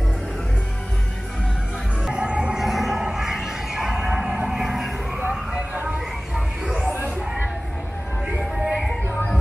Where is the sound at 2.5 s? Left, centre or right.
Centre.